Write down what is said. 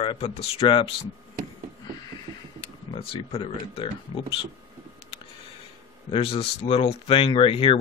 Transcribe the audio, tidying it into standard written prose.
I put the straps. Let's see, put it right there. Whoops. There's this little thing right here.